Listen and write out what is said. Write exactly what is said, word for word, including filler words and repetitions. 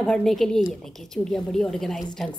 भरने के लिए। ये देखिए चूड़ियाँ बड़ी ऑर्गेनाइज ढंग।